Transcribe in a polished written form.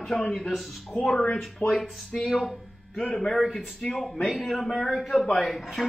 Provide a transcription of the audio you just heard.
I'm telling you, this is 1/4 inch plate steel, good American steel, made in America by two